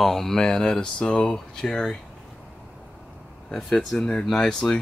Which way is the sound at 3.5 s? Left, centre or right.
Centre.